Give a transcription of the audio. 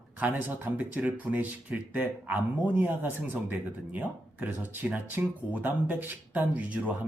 간에서 단백질을 분해시킬 때 암모니아가 생성되거든요. 그래서 지나친 고단백 식단 위주로